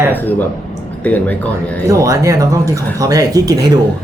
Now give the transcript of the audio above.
คือแบบเตือนไว้ก่อนไง พี่ต้องบอกว่าเนี่ยน้องก้องกินของทอดไม่ได้เดี๋ยวพี่กินให้ดู